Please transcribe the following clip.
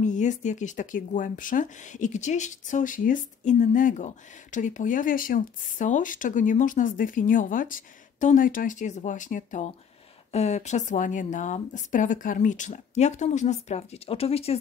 Jest jakieś takie głębsze i gdzieś coś jest innego, czyli pojawia się coś, czego nie można zdefiniować, to najczęściej jest właśnie to przesłanie na sprawy karmiczne. Jak to można sprawdzić? Oczywiście.